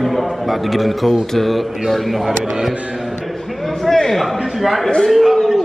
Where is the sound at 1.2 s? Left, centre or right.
Centre.